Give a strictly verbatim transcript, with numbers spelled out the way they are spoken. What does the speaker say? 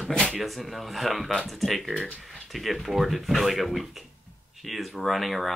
But she doesn't know that I'm about to take her to get boarded for like a week. She is running around.